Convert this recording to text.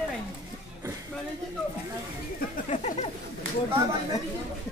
मैं नहीं जीतो। बाय बाय, मैं नहीं जीतो।